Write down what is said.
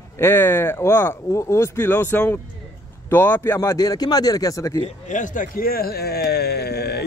É, ó, os pilão são top, a madeira. Que madeira que é essa daqui? Esta aqui é